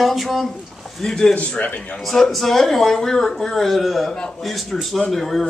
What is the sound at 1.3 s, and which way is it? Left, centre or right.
Speech, left.